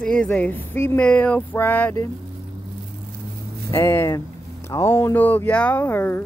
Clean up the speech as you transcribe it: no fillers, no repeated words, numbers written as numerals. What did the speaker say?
Is a female Friday, and I don't know if y'all heard.